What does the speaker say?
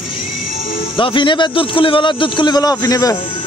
দা ফিনেবে দুধ খুলি ফেলো, দুধ খুলি ফেলো, ফিনেবে।